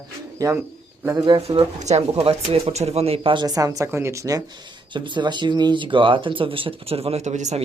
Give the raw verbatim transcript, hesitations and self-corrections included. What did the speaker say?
Ja, dlatego ja w tym roku chciałem uchować sobie po czerwonej parze samca koniecznie, żeby sobie właśnie wymienić go, a ten, co wyszedł po czerwonych, to będzie samica.